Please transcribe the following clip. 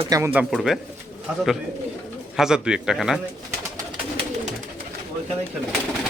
কেমন দাম পড়বে? 1002 টাকা না? ওইখানেই খেলবে।